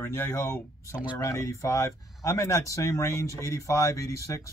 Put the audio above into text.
Añejo somewhere around 85. I'm in that same range, 85, 86.